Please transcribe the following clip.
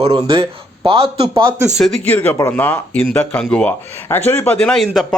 அவர் வந்து பார்த்து பார்த்து செதுக்கி இருக்க படம் தான் இந்த கங்குவா. ஆக்சுவலி பார்த்தீங்கன்னா இந்த